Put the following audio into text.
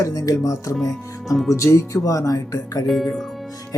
െങ്കിൽ മാത്രമേ നമുക്ക് ജയിക്കുവാനായിട്ട് കഴിയുകയുള്ളൂ.